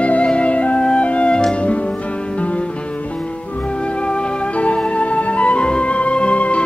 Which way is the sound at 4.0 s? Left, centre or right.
Left.